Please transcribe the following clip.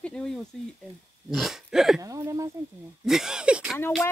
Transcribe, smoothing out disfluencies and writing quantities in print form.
Pickney we used to eat them. I know them as something. I know why.